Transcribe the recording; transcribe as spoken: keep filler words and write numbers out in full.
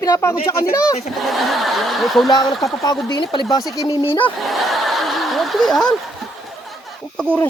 Pinapagod sa kanila. Kaysa pagod. Eh, ikaw lang ang nagpapapagod din eh, palibase kay Mimina. Huwag yan. Kung pagurin.